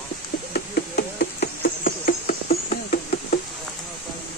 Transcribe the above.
(no speech)